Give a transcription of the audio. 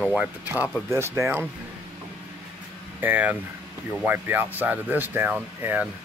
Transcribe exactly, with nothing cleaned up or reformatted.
Gonna wipe the top of this down, and you'll wipe the outside of this down, and